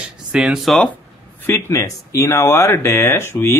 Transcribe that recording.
Sense of fitness in our dash we.